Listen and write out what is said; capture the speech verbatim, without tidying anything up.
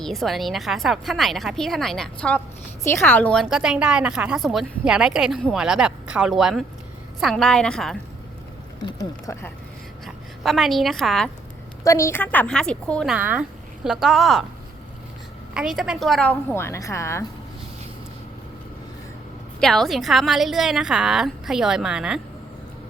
ส่วนอันนี้นะคะสำหรับท่านไหนนะคะ พี่ท่านไหนเนี่ยชอบสีขาวล้วนก็แจ้งได้นะคะ ถ้าสมมติอยากได้เกรดหัวแล้วแบบขาวล้วน สั่งได้นะคะ อืมอืมโทษค่ะค่ะ ประมาณนี้นะคะ ตัวนี้ขั้นต่ำห้าสิบ คู่นะ แล้วก็ อันนี้จะเป็นตัวรองหัวนะคะ เดี๋ยวสินค้ามาเรื่อยๆนะคะ ทยอยมานะ